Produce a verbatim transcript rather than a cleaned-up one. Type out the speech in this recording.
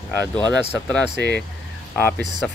दो हज़ार सत्रह से आप इस सफ़र।